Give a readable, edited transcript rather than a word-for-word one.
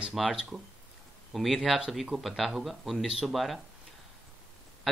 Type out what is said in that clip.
मार्च को। उम्मीद है आप सभी को पता होगा, 1912।